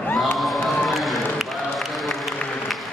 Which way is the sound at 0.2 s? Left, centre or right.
Centre.